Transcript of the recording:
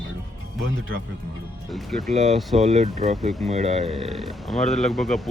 મળ્યું, બંધ ટ્રાફિક મળ્યું. કેટલા સોલિડ ટ્રાફિક મળ્યા એ. અમારે તો લગભગ આ.